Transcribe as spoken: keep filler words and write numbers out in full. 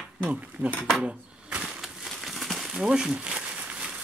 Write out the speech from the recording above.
Ну, мягко говоря, не очень.